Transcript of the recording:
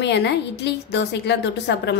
இட்லி தோசைக்கெலாம் தொட்டு சாப்பிட்ற.